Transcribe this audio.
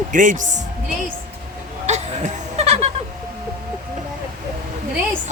Grapes. Grace. Grace.